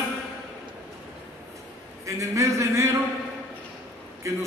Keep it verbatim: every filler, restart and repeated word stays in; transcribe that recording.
En el mes de enero, que nos